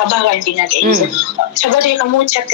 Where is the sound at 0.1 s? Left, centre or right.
Left.